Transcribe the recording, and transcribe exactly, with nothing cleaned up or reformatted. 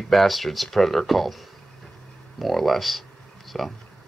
Bastard's Predator call, more or less. So.